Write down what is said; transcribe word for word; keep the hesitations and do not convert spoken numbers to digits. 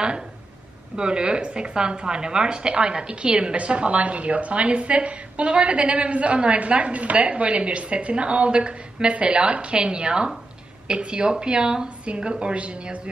Bölü seksen tane var. İşte aynen iki yirmi beşe falan geliyor tanesi. Bunu böyle denememizi önerdiler. Biz de böyle bir setini aldık. Mesela Kenya, Etiyopya, Single Origin yazıyor.